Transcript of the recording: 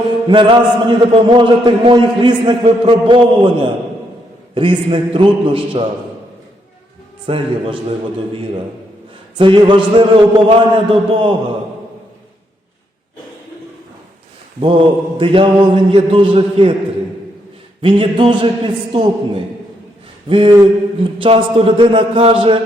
Не раз мені допоможе в тих моїх різних випробовуваннях, різних труднощах. Це є важлива довіра. Це є важливе уповання до Бога. Бо диявол, він є дуже хитрий, він є дуже підступний. Часто людина каже,